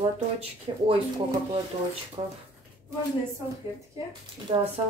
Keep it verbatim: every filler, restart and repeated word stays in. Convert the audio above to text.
Платочки. Ой, сколько платочков. Влажные салфетки. Да,